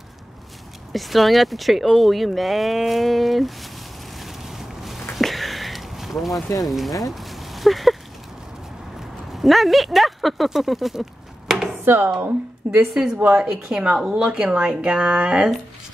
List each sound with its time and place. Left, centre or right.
0.9 s speech: centre
4.2 s a sound: centre
9.3 s speech: centre
11.8 s speech: right
12.6 s speech: right
13.3 s speech: centre
13.7 s speech: right